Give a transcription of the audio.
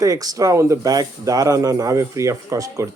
Extra ಒಂದು bag ದಾರಾನ ನಾವೇ free of cost ಕೊಡ್ತೀವಿ.